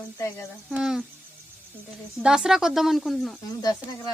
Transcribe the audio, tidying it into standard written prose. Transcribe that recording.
ఉంటాయి కదా. దసరాకు వద్దాం అనుకుంటున్నాం. దసరాకి.